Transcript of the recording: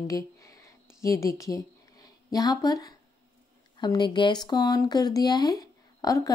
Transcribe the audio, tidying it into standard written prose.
ये देखिए, यहाँ पर हमने गैस को ऑन कर दिया है और।